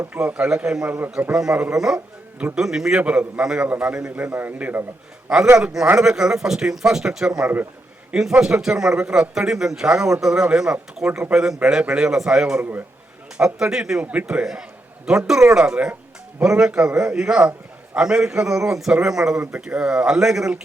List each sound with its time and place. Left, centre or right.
0.3 s speech: centre
0.9 s a man's voice: right
1.3 s speech: centre
3.0 s a man's voice: right
6.0 s speech: centre
14.0 s a man's voice: right
15.0 s speech: centre